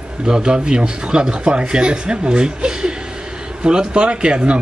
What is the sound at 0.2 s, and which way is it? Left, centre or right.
Speech, right.